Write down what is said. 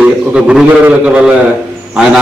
ఒక గురువుగారి యొక్క వల్ల ఆయన.